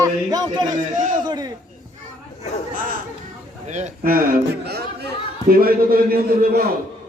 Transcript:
হ্যাঁ, বিবাহিত দলের নিয়ন্ত্রণে বল।